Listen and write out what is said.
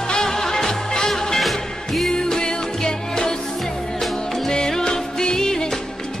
You will get a sentimental feeling.